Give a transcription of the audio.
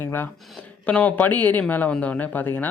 ஓகேங்களா? இப்போ நம்ம படி ஏறி மேலே வந்தோடனே பார்த்தீங்கன்னா.